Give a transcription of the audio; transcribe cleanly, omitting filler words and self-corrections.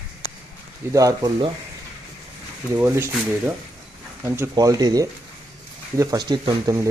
ఇది 6 పళ్ళు. ఇది ఓలిస్టిన్ బ్రీడ్, మంచి క్వాలిటీ ఇది. ఇది ఫస్ట్ 99.